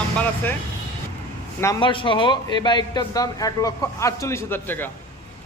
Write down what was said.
Number আছে, number সহ এই বাইকটার দাম 1,48,000 টাকা।